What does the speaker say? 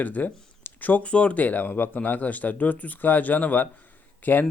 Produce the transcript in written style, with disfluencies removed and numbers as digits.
Çok zor değil ama bakın arkadaşlar, 400K canı var. Kendi